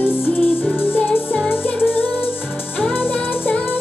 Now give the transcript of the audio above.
心で叫ぶあなた。